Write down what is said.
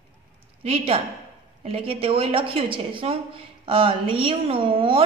Written એટલે કે તેઓએ લખ્યું છે. શું? Leave not.